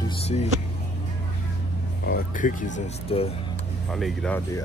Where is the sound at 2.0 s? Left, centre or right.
Left.